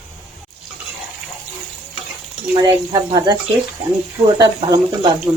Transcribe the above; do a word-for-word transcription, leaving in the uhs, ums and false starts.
আমার এক ধাপ ভাজা শেষ, আমি পুরোটা ভালো মতন ভাজবো না।